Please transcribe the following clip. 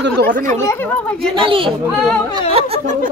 जुनालि।